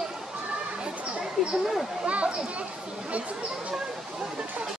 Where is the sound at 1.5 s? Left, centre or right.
Centre.